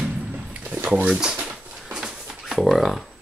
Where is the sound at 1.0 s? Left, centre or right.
Right.